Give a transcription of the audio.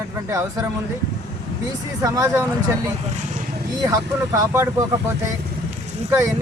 అవసరం ఉంది. బీసీ సమాజం నుంచి వెళ్ళి ఈ హక్కును కాపాడుకోకపోతే ఇంకా ఎన్ని.